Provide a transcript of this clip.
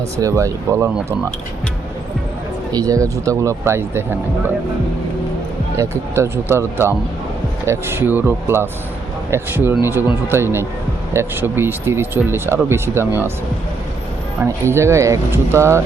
আছে রে ভাই, বলার মতো না। এই জায়গায় জুতাগুলোর প্রাইস দেখেন একবার, এক একটা জুতার দাম 100 euro plus, 100 ইউরোর নিচে কোনো জুতাই নেই। 120, 30, 40, আরও বেশি দামিও আছে। মানে এই জায়গায় এক জুতা।